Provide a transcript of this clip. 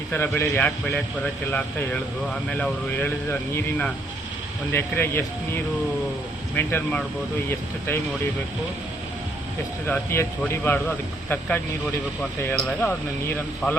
ಈ ಥರ ಬೆಳೆ ಯಾಕೆ ಬೆಳೆಯೋಕ್ಕೆ ಬರೋಕ್ಕಿಲ್ಲ ಅಂತ ಹೇಳಿದ್ರು. ಆಮೇಲೆ ಅವರು ಹೇಳಿದ ನೀರಿನ ಒಂದು ಎಕರೆಗೆ ಎಷ್ಟು ನೀರು ಮೇಂಟೈನ್ ಮಾಡ್ಬೋದು, ಎಷ್ಟು ಟೈಮ್ ಹೊಡಿಬೇಕು, ಎಷ್ಟು ಅತಿ ಹೆಚ್ಚು ಹೊಡಿಬಾರ್ದು, ಅದಕ್ಕೆ ತಕ್ಕಾಗಿ ನೀರು ಹೊಡಿಬೇಕು ಅಂತ ಹೇಳಿದಾಗ ಅದನ್ನ ನೀರನ್ನು ಫಾಲೋ.